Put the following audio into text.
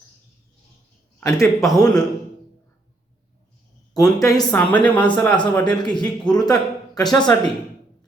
आणि ते पाहून कोणत्याही सामान्य माणसाला असं वाटेल की ही क्रूरता कशासाठी?